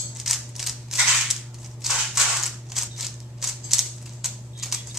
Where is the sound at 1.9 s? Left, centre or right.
Centre.